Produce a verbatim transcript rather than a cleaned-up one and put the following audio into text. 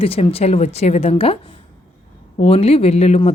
చెంచాలు వచ్చే విధంగా ఓన్లీ వెల్లుల్లి.